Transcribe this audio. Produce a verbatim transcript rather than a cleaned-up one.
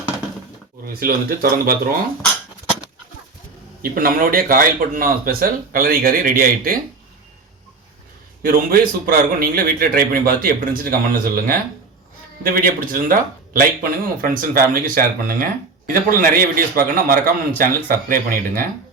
ஒரு விசில் வந்துட்டு திறந்து பார்த்துருவோம். இப்போ நம்மளுடைய காயல்பட்டினம் ஸ்பெஷல் கலரி கறி ரெடி ஆகிட்டு, இது ரொம்பவே சூப்பராக இருக்கும். நீங்களே வீட்டில் ட்ரை பண்ணி பார்த்துட்டு எப்படி இருந்துச்சுன்னு கமெண்ட்டில் சொல்லுங்கள். இந்த வீடியோ பிடிச்சிருந்தா லைக் பண்ணுங்கள், உங்கள் ஃப்ரெண்ட்ஸ் அண்ட் ஃபேமிலிக்கு ஷேர் பண்ணுங்கள். இதை போல் நிறைய வீடியோஸ் பார்க்கணும்னா மறக்காமல் நம்ம சேனலுக்கு சப்ஸ்கிரைப் பண்ணிவிடுங்க.